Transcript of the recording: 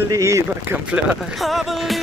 Believe I can fly.